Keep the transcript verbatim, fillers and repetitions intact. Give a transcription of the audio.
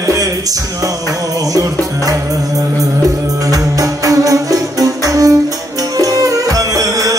Çınarta.